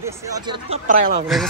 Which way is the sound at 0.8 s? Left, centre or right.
Right.